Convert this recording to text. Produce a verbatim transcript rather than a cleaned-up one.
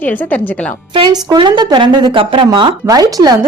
டீடைல்ஸை தெரிஞ்சுக்கலாம். ஃப்ரெண்ட்ஸ், குழந்தை பிறந்ததுக்கு அப்புறமா வயிற்றுல வந்து